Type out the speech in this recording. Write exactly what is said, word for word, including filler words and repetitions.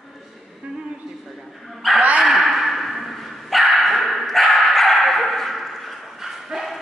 She forgot. One.